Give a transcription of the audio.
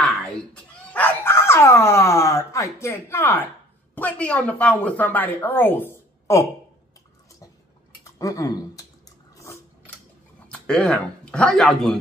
I cannot. I cannot. Put me on the phone with somebody else. Oh. Mm-mm. Yeah. How y'all doing?